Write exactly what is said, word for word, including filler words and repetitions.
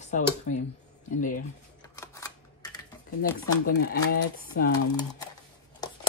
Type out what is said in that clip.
Sour cream in there. Okay, next I'm gonna add some.